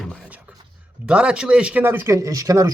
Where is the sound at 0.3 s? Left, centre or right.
Centre.